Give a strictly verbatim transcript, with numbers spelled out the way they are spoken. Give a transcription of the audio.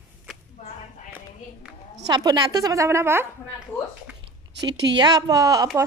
Sabun adus apa sabun apa? Sabun adus. Si dia apa apa?